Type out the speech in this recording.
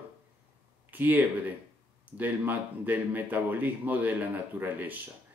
Quiebre del metabolismo de la naturaleza.